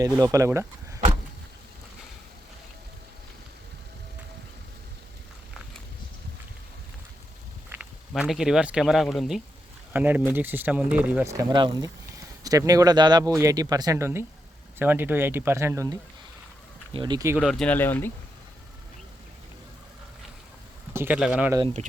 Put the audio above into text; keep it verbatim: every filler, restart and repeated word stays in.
లేదు లోపల కూడా. బండికి రివర్స్ కెమెరా కూడా ఉంది. Hundred music system ఉంది, రివర్స్ కెమెరా ఉంది. స్టెప్నీ కూడా దాదాపు ఎయిటీ పర్సెంట్ ఉంది, seventy to eighty percent ఉంది. ఇగో డిక్కీ కూడా ఒరిజినలే ఉంది. చీకట్లో కనబడదని.